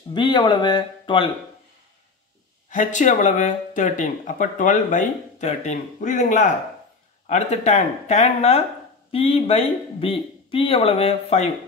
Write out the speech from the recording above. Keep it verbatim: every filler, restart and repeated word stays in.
B எவ்வளவு? Twelve. H எவ்வளவு? Thirteen. அப்போ twelve by thirteen. புரியுதுங்களா? அடுத்து tan. டேன்னா B by B. B எவ்வளவு? ஃபைவ்.